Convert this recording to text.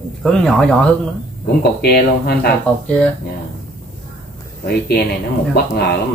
Cũng nhỏ nhỏ hơn nữa. Cũng cột tre luôn hả anh ta? Cột tre. Dạ. Vậy tre này nó một bất ngờ lắm.